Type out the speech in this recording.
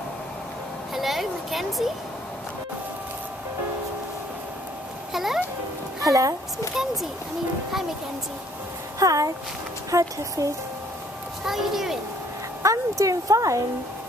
Hello, Mackenzie? Hello? Hello. It's Mackenzie. I mean, hi, Mackenzie. Hi. Hi, Tiffy. How are you doing? I'm doing fine.